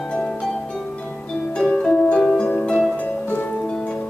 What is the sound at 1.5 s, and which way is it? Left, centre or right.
Music, centre.